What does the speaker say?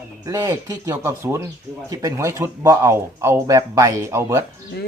เลขที่เกี่ยวกับศูนย์ที่เป็นหวยชุดบ่เอา เอาแบบใบเอาเบิด